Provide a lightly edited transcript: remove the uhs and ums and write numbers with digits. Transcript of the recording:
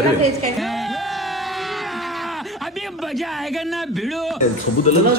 ସବୁ ଦେଲେ।